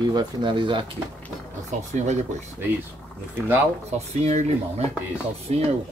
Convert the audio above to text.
E vai finalizar aqui. A salsinha vai depois. É isso. No final. Salsinha e limão, né? Isso. Salsinha, o